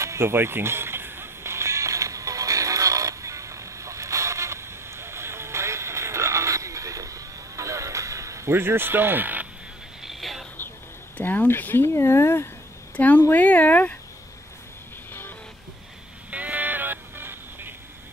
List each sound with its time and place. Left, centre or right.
0.0 s music: right
10.0 s a sound: centre
11.1 s speech: left
12.9 s speech: left
16.3 s music: right